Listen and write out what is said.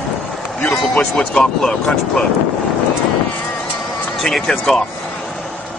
Beautiful Bushwoods Golf Club, Country Club. King of Kids Golf.